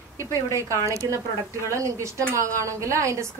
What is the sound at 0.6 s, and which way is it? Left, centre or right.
A woman's voice, right.